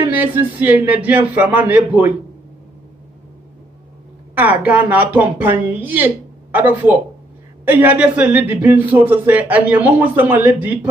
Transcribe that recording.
Na esisie na deɛ mframa na ɛbɔ yi a Ghana atɔ mpan yie. Adɔfoɔ, ɛyɛ adeɛ sɛ lady bi nso te sɛ nneɛma ho sɛm a lady.